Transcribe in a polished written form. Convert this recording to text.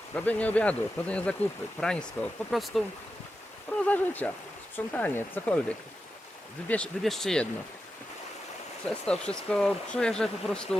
Robienie obiadu, chodzenie zakupy, prańsko, po prostu proza życia, sprzątanie, cokolwiek. Wybierzcie jedno. Przez to wszystko czuję, że po prostu